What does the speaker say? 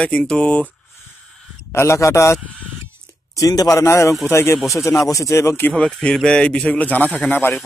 কিন্তু এলাকাটা চিনতে পারে না এবং কোথায় গিয়ে বসেছে না বসেছে এবং কিভাবে ফিরবে এই বিষয়গুলো জানা থাকে না বাড়ির।